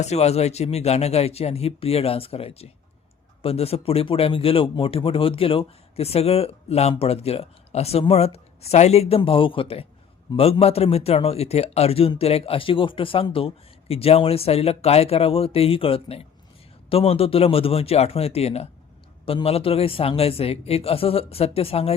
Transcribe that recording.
बासरी वाजवायची, मी गाणं गायची आणि ही प्रिया डान्स करायची. पण जसं पुढे पुढे आम्ही गेलो, मोठे मोठे होत गेलो, ते सगळं लांब पडत गेलं, असं म्हणत सायली एकदम भावूक होते. मग मात्र मित्रांनो, इथे अर्जुन तिला एक अशी गोष्ट सांगतो की ज्यामुळे सायलीला काय करावं तेही कळत नाही. तो म्हणतो, तुला मधुबनची आठवण येते ना? पण मला तुला काही सांगायचं आहे, एक असं सत्य सांगायचं.